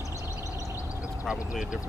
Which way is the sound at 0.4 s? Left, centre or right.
Left.